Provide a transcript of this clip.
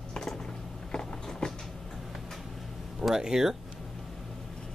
Right here.